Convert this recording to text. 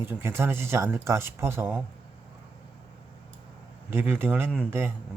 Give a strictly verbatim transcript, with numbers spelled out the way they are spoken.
좀 괜찮아지지 않을까 싶어서 리빌딩을 했는데.